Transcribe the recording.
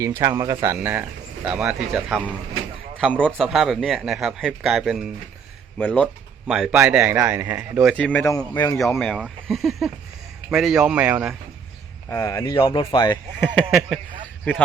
ทีมช่างมักกะสันนะฮะสามารถที่จะ ทำรถสภาพแบบเนี้ยนะครับ ให้กลายเป็น เหมือนรถใหม่ป้ายแดงได้นะฮะโดยที่ไม่ต้องย้อมแมว ไม่ได้ย้อมแมวนะ อันนี้ย้อมรถไฟ คือท